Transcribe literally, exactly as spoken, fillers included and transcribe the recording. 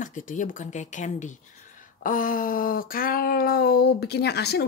Gitu ya, bukan kayak candy. Uh, kalau bikin yang asin.